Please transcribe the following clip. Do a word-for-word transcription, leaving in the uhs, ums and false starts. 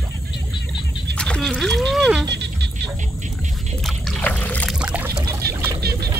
อืม